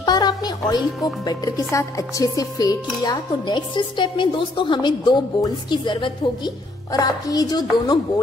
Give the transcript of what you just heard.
बार आपने ऑयल को बटर के साथ अच्छे से फेंट लिया तो नेक्स्ट स्टेप में दोस्तों हमें दो बोल्स की जरूरत होगी और आपकी ये जो दोनों।